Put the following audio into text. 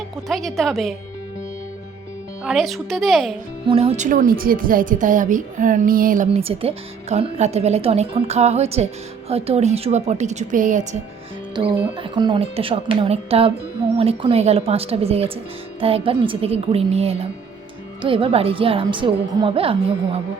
কোথায় যেতে হবে? আরে শুতে দে। মনে হচ্ছিলো ও নিচে যেতে চাইছে, তাই আমি নিয়ে এলাম নিচেতে, কারণ রাতের বেলায় তো অনেকক্ষণ খাওয়া হয়েছে, হয়তো ওর হিসু বা পটি কিছু পেয়ে গেছে। তো এখন অনেকটা শখ, মানে অনেকক্ষণ হয়ে গেল, 5টা বেজে গেছে, তাই একবার নিচে থেকে ঘুরিয়ে নিয়ে এলাম। তো এবার বাড়ি গিয়ে আরামসে ও ঘুমাবে, আমিও ঘুমাবো।